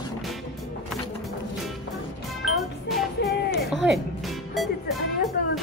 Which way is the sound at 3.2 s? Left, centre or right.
Left.